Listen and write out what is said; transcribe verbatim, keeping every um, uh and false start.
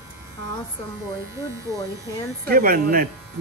Awesome boy, good boy, handsome के भन्ने?